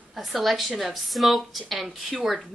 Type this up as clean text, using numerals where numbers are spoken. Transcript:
A selection of smoked and cured